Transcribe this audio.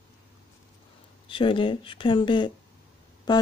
Şöyle şu pembe.